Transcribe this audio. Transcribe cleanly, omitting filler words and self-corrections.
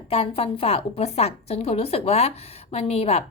การฟันฝ่าอุปสรรค จนคุณรู้สึกว่ามันมีแบบ